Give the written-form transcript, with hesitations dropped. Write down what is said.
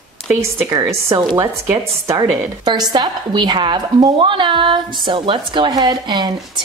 Face stickers. So let's get started. First up, we have Moana. So let's go ahead and